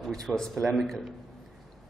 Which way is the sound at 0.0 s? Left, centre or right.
Centre.